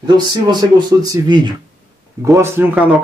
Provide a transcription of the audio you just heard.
Então, se você gostou desse vídeo, gosta de um canal